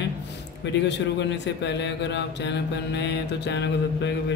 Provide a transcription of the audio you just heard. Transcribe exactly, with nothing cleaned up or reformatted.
Video को शुरू करने से पहले अगर आप चैनल पर नए हैं तो चैनल को सब्सक्राइब।